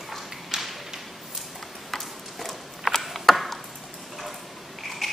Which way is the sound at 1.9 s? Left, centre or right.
Centre.